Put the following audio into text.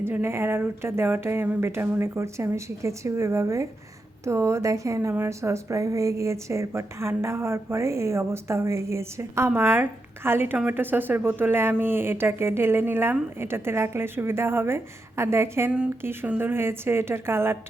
এই জন্য অ্যারারুটটা দেওয়াটাই আমি বেটার মনে করছি, আমি শিখেছি এভাবে। তো দেখেন আমার সস প্রায় হয়ে গিয়েছে। এরপর ঠান্ডা হওয়ার পরে এই অবস্থা হয়ে গিয়েছে। আমার খালি টমেটো সসের বোতলে আমি এটাকে ঢেলে নিলাম, এটাতে রাখলে সুবিধা হবে। আর দেখেন কি সুন্দর হয়েছে এটার কালারটা।